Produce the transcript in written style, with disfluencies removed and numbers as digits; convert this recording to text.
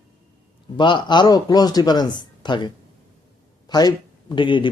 বা আরও close difference থাকে, 5 ডিগ্রি।